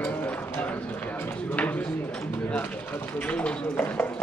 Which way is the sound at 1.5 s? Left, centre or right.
Left.